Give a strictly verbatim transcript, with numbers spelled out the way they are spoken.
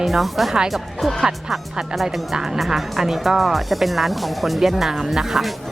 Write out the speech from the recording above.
เนาะก็คล้ายกับพวกผัดผักผัดอะไรต่างๆนะคะ อันนี้ก็จะเป็นร้านของคนเวียดนามนะคะ